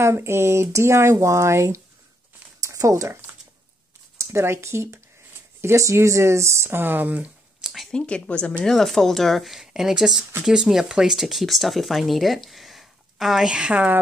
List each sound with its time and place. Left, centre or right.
0.0 s speech: right
2.6 s speech: right
5.8 s speech: right
6.8 s speech: right
7.6 s a sound: centre
7.9 s a woman's voice: left
8.6 s speech: centre
13.5 s a woman's voice: right